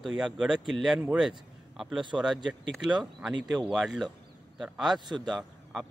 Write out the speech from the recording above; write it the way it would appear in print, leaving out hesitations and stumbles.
तो या गड किल्ल्यांमुळेच आपलं स्वराज्य टिकलं आणि ते वाढलं. तर आजसुद्धा.